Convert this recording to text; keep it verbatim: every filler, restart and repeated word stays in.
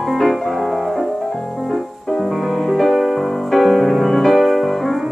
(no speech)